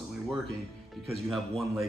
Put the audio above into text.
Working because you have one leg.